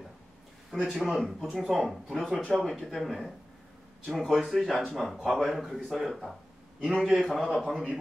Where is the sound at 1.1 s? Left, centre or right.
Centre.